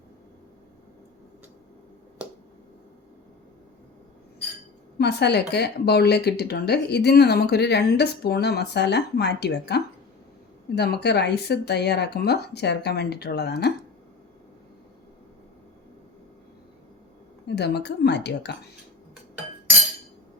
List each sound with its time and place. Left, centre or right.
4.9 s speech: left
17.4 s speech: left